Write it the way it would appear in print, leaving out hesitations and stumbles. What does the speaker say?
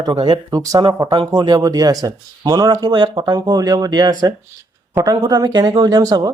টকা। ইয়াত লোকচানৰ শতাংশ উলিয়াব দিয়া আছে। মনত ৰাখিব, ইয়াত শতাংশ উলিয়াব দিয়া আছে। শতাংশটো আমি কেনেকৈ উলিয়াম চাব।